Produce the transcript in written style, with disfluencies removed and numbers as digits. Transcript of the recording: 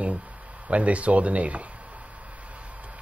When they saw the Navy.